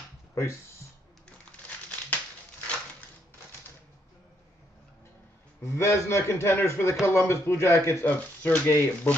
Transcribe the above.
Peace. Vezina contenders for the Columbus Blue Jackets of Sergei.